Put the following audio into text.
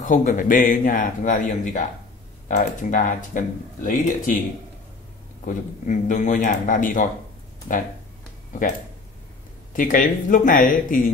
Không cần phải bê nhà chúng ta đi làm gì cả. Đấy, chúng ta chỉ cần lấy địa chỉ của đường ngôi nhà chúng ta đi thôi. Đây, ok. Thì cái lúc này ấy, thì.